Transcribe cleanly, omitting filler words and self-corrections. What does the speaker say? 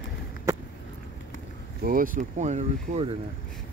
But what's the point of recording that?